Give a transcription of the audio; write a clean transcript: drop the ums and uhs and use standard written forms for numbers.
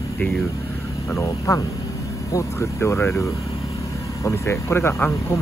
っていうパンを作っておられるお店、これがアンコム。